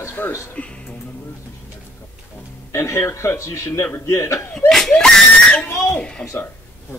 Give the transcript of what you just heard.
First. Phone numbers you should never call. And haircuts you should never get. Come on! I'm sorry.